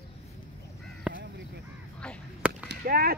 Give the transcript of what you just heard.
Catch.